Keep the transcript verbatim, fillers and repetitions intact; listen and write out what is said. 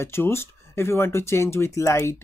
choose. If you want to change with light,